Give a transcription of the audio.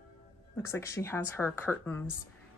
Looks like she has her curtains.